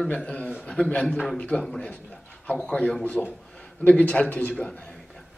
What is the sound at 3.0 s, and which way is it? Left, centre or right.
A man's voice, left.